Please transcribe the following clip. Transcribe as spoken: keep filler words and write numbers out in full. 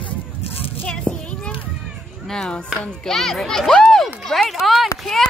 Can't see anything? No, sun's going right. Woo! Right on, Cam!